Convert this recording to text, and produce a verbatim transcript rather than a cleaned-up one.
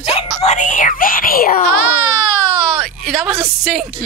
In one of your videos! Oh, that was a sink.